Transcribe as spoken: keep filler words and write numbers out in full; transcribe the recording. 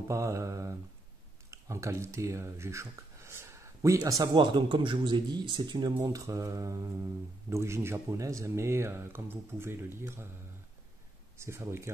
Pas euh, en qualité euh, G-Shock. Oui, à savoir, donc comme je vous ai dit, c'est une montre euh, d'origine japonaise, mais euh, comme vous pouvez le lire, euh, c'est fabriqué.